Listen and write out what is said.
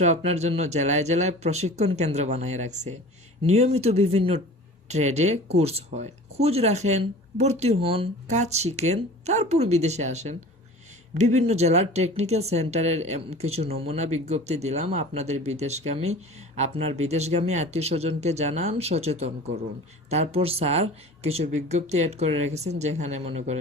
আপনার জন্য জেলায় জেলায় প্রশিক্ষণ কেন্দ্র বানিয়ে রাখছে। নিয়মিত বিভিন্ন ট্রেডে কোর্স হয়, খোঁজ রাখেন, ভর্তি হন, কাজ শিখেন, তারপর বিদেশে আসেন। বিভিন্ন জেলার টেকনিক্যাল সেন্টারের কিছু নমুনা বিজ্ঞপ্তি দিলাম। আপনার বিদেশগামী আত্মীয় স্বজনকে জানান, সচেতন করুন। তারপর স্যার কিছু বিজ্ঞপ্তি অ্যাড করে রেখেছেন, যেখানে মনে করেন।